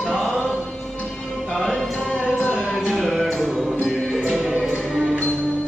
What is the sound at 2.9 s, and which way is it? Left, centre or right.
Music, centre.